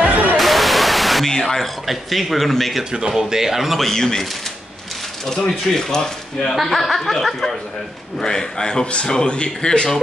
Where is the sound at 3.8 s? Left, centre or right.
Centre.